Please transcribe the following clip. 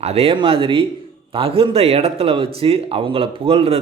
அதே மாதிரி தகுந்த இடத்துல வச்சு அவங்கள புகழ்றது.